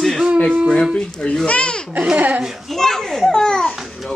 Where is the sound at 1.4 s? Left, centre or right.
Left.